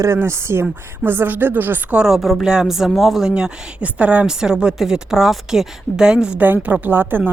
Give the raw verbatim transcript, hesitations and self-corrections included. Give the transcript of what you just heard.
На сім. Ми завжди дуже скоро обробляємо замовлення і стараємося робити відправки день в день проплати.